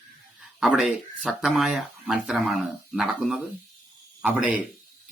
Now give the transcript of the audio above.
അവിടെ ശക്തമായ മത്സരമാണ് നടക്കുന്നത്. അവിടെ.